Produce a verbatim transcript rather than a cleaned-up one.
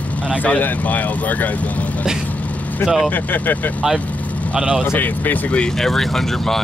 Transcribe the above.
And I got it. Say that in miles. Our guys don't know that. So I've, I don't know. It's Okay, it's basically every hundred miles.